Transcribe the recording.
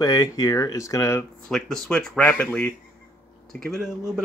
Here is going to flick the switch rapidly to give it a little bit.